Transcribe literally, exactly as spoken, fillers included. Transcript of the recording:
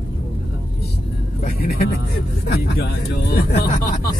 Tiga jo.